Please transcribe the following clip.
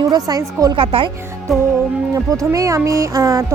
Neuroscience কলকাতায়। তো প্রথমেই আমি।